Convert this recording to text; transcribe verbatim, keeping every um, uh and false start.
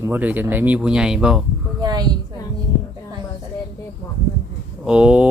บ่หรือจังไดมีผู้ใหญ่บ่ ผู้ใหญ่เพิ่น ทางทางบ่แซนได้มอบเงินให้ โอ้